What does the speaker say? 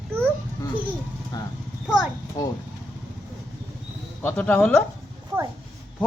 2, 3, হ্যাঁ। 4। 4। কতটা হলো? 4।